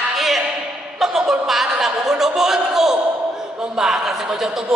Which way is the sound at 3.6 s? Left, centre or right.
Centre.